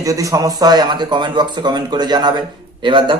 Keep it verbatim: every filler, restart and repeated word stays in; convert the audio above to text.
যদি সমস্যা হয়, আমাকে কমেন্ট বক্সে কমেন্ট করে জানাবে। এবার দেখো।